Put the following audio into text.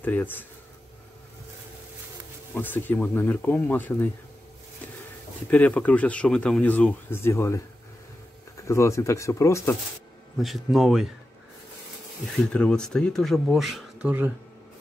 Трец. Вот с таким вот номерком масляный. Теперь я покажу сейчас, что мы там внизу сделали. Как оказалось, не так все просто. Значит, новый фильтр вот стоит уже, Bosch тоже.